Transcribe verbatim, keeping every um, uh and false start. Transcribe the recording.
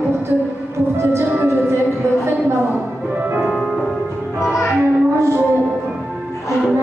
Pour te, pour te dire que je t'aime. Bonne fête, maman. Maman, je.